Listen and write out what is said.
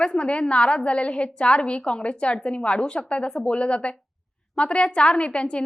काँग्रेसमध्ये नाराज झालेले हे चार वी काँग्रेसच्या अडचणी वाढवू शकतात असं बोललं जात आहे. मात्र या चार नेत्यांची